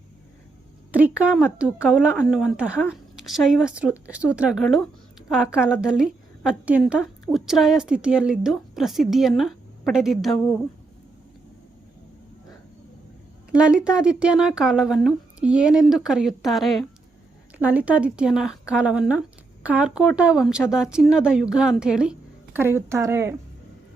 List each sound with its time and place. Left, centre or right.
0.9 s a woman's voice: centre
13.5 s a woman's voice: centre